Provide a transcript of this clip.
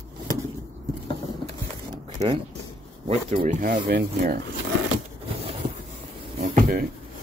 Okay, what do we have in here? Okay.